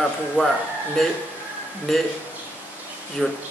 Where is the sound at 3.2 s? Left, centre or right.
Centre.